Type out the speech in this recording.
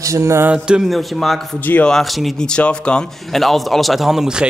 Een thumbnailtje maken voor Gio, aangezien hij het niet zelf kan. En altijd alles uit handen moet geven.